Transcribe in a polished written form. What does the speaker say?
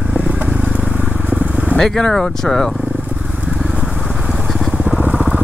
Making our own trail.